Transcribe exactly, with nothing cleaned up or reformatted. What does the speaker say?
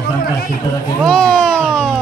参加していただけるように。